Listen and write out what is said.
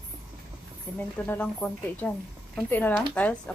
Semento na lang konti dyan. Konti na lang, tiles.